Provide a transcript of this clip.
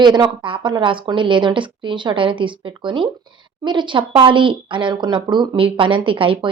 ఏదైనా ఒక పేపర్లో రాసుకోండి, లేదంటే స్క్రీన్ షాట్ అయినా తీసి పెట్టుకొని మీరు చెప్పాలి అని అనుకున్నప్పుడు మీ పని అంతా ఇక అయిపోయింది.